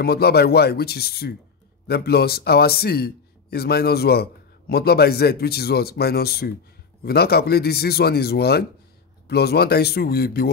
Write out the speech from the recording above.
Multiply by y, which is 2, then plus our c is minus 1, multiply by z, which is what? Minus 2. If we now calculate this, this one is 1 plus 1 times 2 will be